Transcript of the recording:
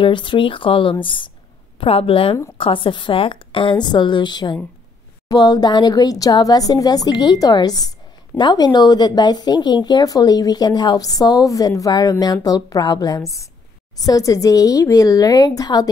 There are three columns: problem, cause effect, and solution. You've all done a great job as investigators. Now we know that by thinking carefully, we can help solve environmental problems. So today, we learned how to